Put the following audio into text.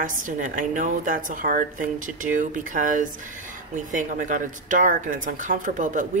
Rest in it. I know that's a hard thing to do because we think, oh my God, it's dark and it's uncomfortable, but we